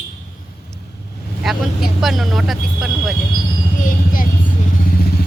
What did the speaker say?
এখন 53, 9টা 53 বাজে। ট্রেন যাচ্ছে।